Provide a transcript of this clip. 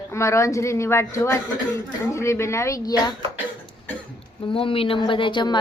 અમારો અંજલિની વાટ જોવાતી હતી, અંજલિબેન આવી ગયા. મમ્મી ને બધા જમવા.